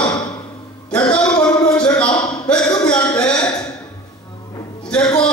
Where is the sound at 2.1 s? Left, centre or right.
Centre.